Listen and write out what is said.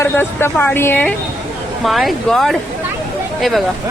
जबरदस्त पाणी आहे. माय गॉड, हे बघा.